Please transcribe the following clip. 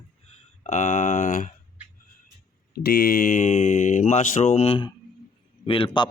The mushroom will pop.